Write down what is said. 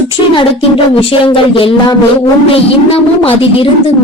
சுற்றி நடக்கின்ற விஷயங்கள் எல்லாமே உன்னை இன்னமும் அதிலிருந்து